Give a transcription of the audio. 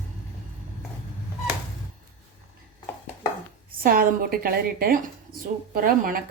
சாதம் போட்டு கிளறிட்டேன். சூப்பராக மணக்க.